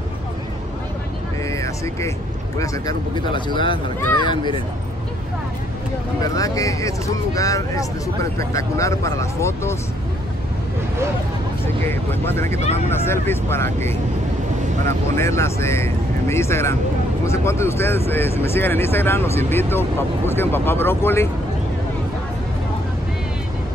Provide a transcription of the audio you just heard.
Así que voy a acercar un poquito a la ciudad para que vean, miren. En verdad que este es un lugar súper espectacular para las fotos. Así que pues voy a tener que tomar unas selfies para ponerlas en mi Instagram. No sé cuántos de ustedes me sigan en Instagram, los invito, busquen Papá Brócoli.